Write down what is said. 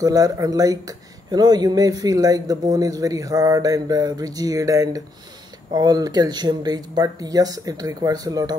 Unlike, you may feel like the bone is very hard and rigid and all calcium rich, but yes, it requires a lot of.